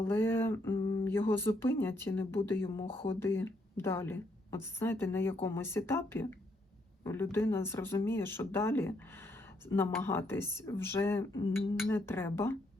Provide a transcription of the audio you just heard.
Але його зупинять, і не буде йому ходи далі. От знаєте, на якомусь етапі людина зрозуміє, що далі намагатись вже не треба.